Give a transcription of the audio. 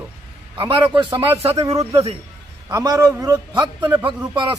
અમારો કોઈ સમાજ સાથે વિરોધ નથી. અમારો વિરોધ ફક્ત ને ફક્ત રૂપાલા.